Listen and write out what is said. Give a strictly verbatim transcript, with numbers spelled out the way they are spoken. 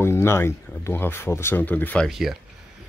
Nine. I don't have for the seven twenty-five here.